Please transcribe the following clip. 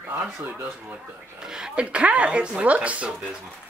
Honestly, it doesn't look that bad. It kind of, it looks. Like Pepto-Bismol.